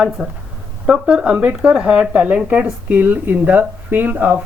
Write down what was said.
Answer: Doctor Ambedkar had talented skill in the field of